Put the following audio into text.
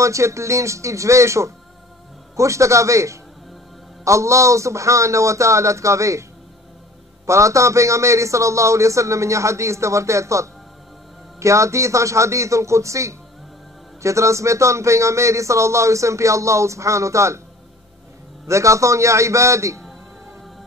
Që të lindsh i zhveshur. Kush të ka vesh? Allahu subhanahu wa taala të ka vesh. Për ata pejgamberi sallallahu alaihi wasallam në një hadith të vërtetë thotë. Ky hadith është hadithul qudsi që transmeton pejgamberi sallallahu alaihi wasallam pi Allahu subhanahu wa taala. Dhe ka thonë ja ibadi.